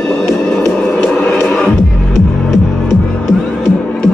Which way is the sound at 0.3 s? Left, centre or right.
Centre.